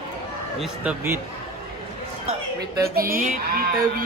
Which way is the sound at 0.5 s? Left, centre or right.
Centre.